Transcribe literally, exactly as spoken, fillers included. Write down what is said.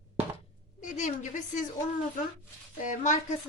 Dediğim gibi siz ununuzun markasına